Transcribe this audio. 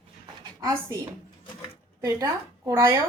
আর সিম। তো এটা কড়াইয়েও।